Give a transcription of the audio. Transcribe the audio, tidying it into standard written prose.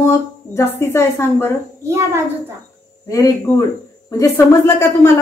जास्तीचा आहे सांग बरं. ह्या बाजूचा. Very good. म्हणजे समजलं का तुम्हाला?